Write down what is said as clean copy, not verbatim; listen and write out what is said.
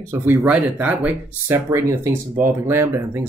So if we write it that way, separating the things involving lambda and things